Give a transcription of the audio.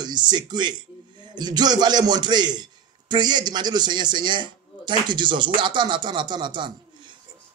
Secouer. Dieu va les montrer. Priez, demandez le Seigneur, Seigneur, thank you, Jesus. Oui, attends, attends, attends, attends.